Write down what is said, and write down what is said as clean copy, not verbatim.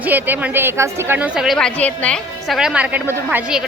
येते, म्हणजे एकाच ठिकाणून सगळी भाजी येत नाही, सगळ्या मार्केटमधून भाजी.